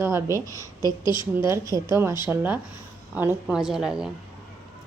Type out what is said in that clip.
হবে, দেখতে সুন্দর, খেতেও মাশাআল্লাহ অনেক মজা লাগে।